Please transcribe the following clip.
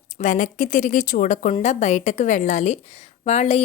వెనక్కి తిరిగి చూడకుండా బయటకు వెళ్ళాలి. వాళ్ళ.